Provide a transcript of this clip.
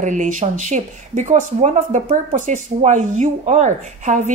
Relationship. Because one of the purposes why you are having